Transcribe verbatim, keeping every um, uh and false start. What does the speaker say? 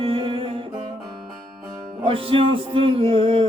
Aş yastığı.